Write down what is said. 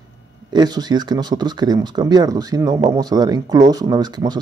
Eso si es que nosotros queremos cambiarlo. Si no, vamos a dar en Close una vez que hemos